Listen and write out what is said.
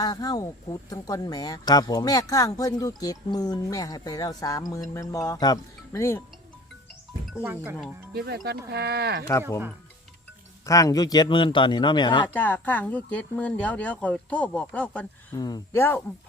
เฮาขุดทั้งก้อนแหม ครับผม แม่ข้างเพิ่นอยู่70,000แม่ให้ไปแล้ว30,000แม่นบ่ ครับ มันนี่อุ้ย วางก่อน เนาะ นะคะ ยึดไว้ก่อนค่ะ ครับผม ข้างอยู่70,000ตอนนี้เนาะแม่เนาะ จ้าจ้าข้างอยู่70,000เดี๋ยวเดี๋ยวขอยโทรบอกเราก่อน อืม เดี๋ยว